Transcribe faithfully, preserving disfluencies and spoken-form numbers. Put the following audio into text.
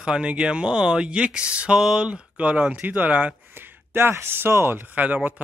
خانگی ما یک سال گارانتی دارن، ده سال خدمات.